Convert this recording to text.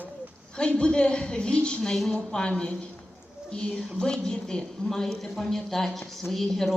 Хай буде вічна йому пам'ять. І ви, діти, маєте пам'ятати своїх героїв.